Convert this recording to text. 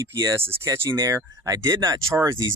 GPS is catching there. I did not charge these.